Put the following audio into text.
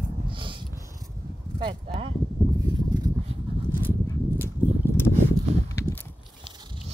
Aspetta, eh.